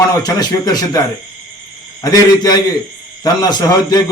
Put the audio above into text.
ವಚನ ಸ್ವೀಕರಿಸಿದ್ದಾರೆ. ಅದೇ ರೀತಿಯಾಗಿ ತನ್ನ ಸಹೋದ್ಯೋಗಿ.